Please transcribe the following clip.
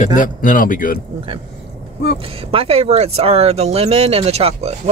Yep, then I'll be good. Okay. My favorites are the lemon and the chocolate.